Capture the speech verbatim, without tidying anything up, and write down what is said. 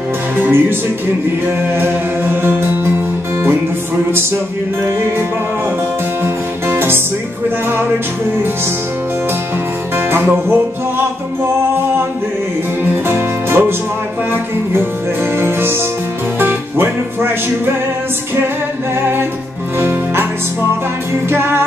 Music in the air, when the fruits of your labor sink without a trace, and the hope of the morning blows right back in your face. When the pressure is killing and it's more than you can.